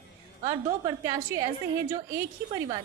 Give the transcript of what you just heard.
और 2 प्रत्याशी ऐसे हैं जो एक ही परिवार।